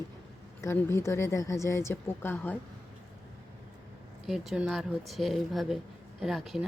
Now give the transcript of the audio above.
কারণ ভিতরে দেখা যায় যে পোকা হয়, এর জন্য আর হচ্ছে এইভাবে রাখি না।